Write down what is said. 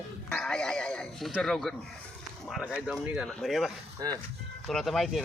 I, I, I, I. उतर लवकर, मला काही दम नाही का. बरं हे बघ. तुला तर माहिती आहे.